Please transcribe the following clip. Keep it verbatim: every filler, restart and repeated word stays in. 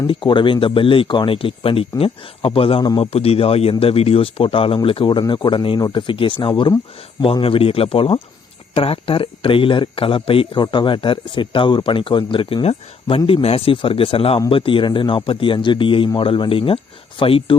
கூடவே இந்த பெல் ஐக்கானை கிளிக் பண்ணிக்கங்க. அப்போ தான் நம்ம புதிதாக எந்த வீடியோஸ் போட்டாலும் உங்களுக்கு உடனுக்குடனே நோட்டிஃபிகேஷனாக வரும். வாங்க, வீடியோக்குள்ள போகலாம். டிராக்டர், ட்ரெய்லர், கலப்பை, ரொட்டவேட்டர் செட்டாக விற்பனைக்கு வந்திருக்குங்க. வண்டி மேசி ஃபர்கசனில் ஐம்பத்தி இரண்டு நாற்பத்தி அஞ்சு டிஐ மாடல் வண்டிங்க. Five two.